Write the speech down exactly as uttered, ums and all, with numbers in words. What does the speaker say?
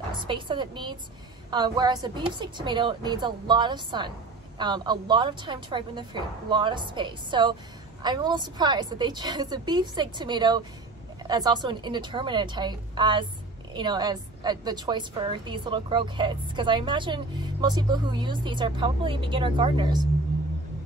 Space that it needs, uh, whereas a beefsteak tomato needs a lot of sun, um, a lot of time to ripen the fruit, a lot of space. So I'm a little surprised that they chose a beefsteak tomato that's also an indeterminate type as, you know, as uh, the choice for these little grow kits, because I imagine most people who use these are probably beginner gardeners.